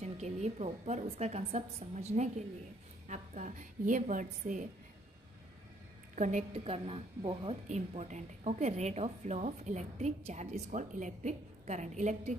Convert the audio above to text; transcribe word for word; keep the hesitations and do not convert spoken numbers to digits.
के लिए, प्रॉपर उसका कंसेप्ट समझने के लिए आपका ये वर्ड से कनेक्ट करना बहुत इंपॉर्टेंट है। Okay, rate of flow of electric charge is called electric current. Electric.